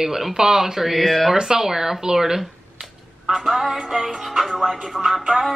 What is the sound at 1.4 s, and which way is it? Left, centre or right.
Music, centre.